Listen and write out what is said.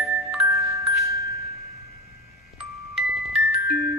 (no speech)